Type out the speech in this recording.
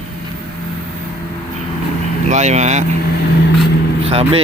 ไล่มาฮะ ขาเบ